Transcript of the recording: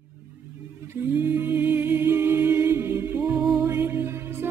Ты не бойся.